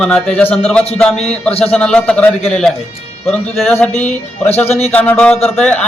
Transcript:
म्हणा, त्याच्या संदर्भात सुद्धा आम्ही प्रशासनाला तक्रारी केलेल्या आहेत, परंतु त्याच्यासाठी प्रशासनही कानाडोळा करत आहे.